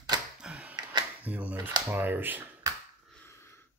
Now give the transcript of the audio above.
Needle nose pliers.